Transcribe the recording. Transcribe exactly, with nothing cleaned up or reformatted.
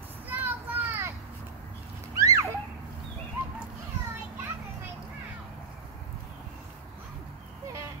So much. Ew, I got it in my mouth.